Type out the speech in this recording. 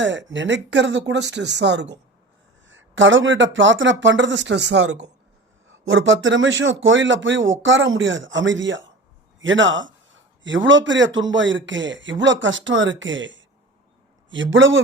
நினைக்கிறது கூட ஸ்ட்ரெஸ்ஸாக இருக்கும். கடவுள்கிட்ட பிரார்த்தனை பண்ணுறது ஸ்ட்ரெஸ்ஸாக இருக்கும். ஒரு 10 நிமிஷம் கோயிலில் போய் உட்கார முடியாது அமைதியாக. ஏன்னா எவ்வளோ பெரிய துன்பம் இருக்கே, எவ்வளோ கஷ்டம் இருக்கே, எவ்வளவு.